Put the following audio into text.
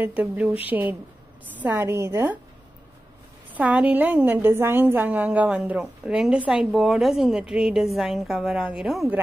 With blue shade saree. இது சாரியில் இந்த டிசைன்ஸ் அங்கங்கே வந்துடும். ரெண்டு சைட் பார்டர்ஸ் இந்த tree design cover ஆகிடும்.